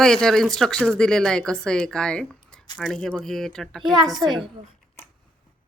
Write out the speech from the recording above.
याच्यावर इन्स्ट्रक्शन्स दिलेलं आहे, कसं आहे, काय आहे. आणि हे बघ, हे याच्यात टाकायचं हे असं असेल. आहे.